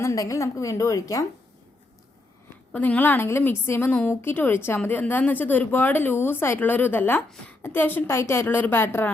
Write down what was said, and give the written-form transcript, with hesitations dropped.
എന്നുണ്ടെങ്കിൽ നമുക്ക് വീണ്ടും ഒഴിക്കാം. അപ്പോൾ നിങ്ങളാണെങ്കിൽ മിക്സ് ചെയ്യുമ്പോൾ നോക്കിയിട്ട് ഒഴിച്ചാൽ മതി. എന്താണെന്ന് വെച്ചാൽ ഇത് ഒരുപാട് ലൂസായിട്ടുള്ളൊരു ഇതല്ല, അത്യാവശ്യം ടൈറ്റ് ആയിട്ടുള്ളൊരു ബാറ്ററാണ്.